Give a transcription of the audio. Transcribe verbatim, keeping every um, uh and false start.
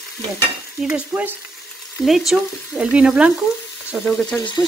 Bien. Y después le echo el vino blanco, que se lo tengo que echar después.